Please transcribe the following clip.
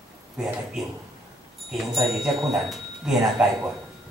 欲按怎应付？地形灾情遮困难，欲按怎解决？